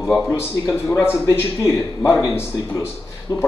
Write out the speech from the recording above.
2+, и конфигурация D4, марганец 3+. Ну,